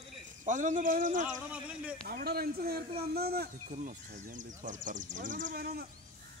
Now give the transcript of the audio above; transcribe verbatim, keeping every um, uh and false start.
പതിനൊന്ന് പതിനൊന്ന്. അവിടെ റൺസ് നേരത്തെ തന്നാന്ന്. പതിനൊന്ന് പതിനൊന്ന്.